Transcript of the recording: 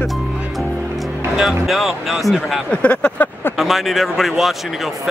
No, no, no, it's never happened. I might need everybody watching to go.